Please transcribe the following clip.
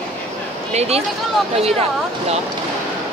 ในดิส ก็ลง ทวิตอะเหรอ